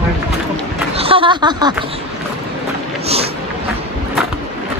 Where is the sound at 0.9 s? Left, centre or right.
Centre.